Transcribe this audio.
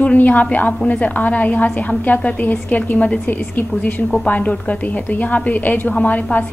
Student, यहाँ पे आपको नज़र आ रहा है, यहाँ से हम क्या करते हैं, स्केल की मदद से इसकी पोजीशन को फाइंड आउट करते हैं। तो यहाँ पे ए जो हमारे पास।